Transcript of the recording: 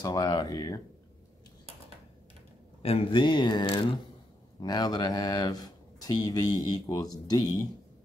Out here. And then, now that I have TV equals D,